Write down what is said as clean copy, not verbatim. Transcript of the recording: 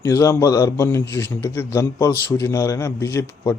Nizamabad urban నుంచి చూసినట్టయితే Dhanpal Suryanarayana BJP party.